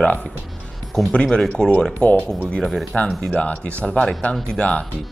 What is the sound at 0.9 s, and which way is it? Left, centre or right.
Speech, centre.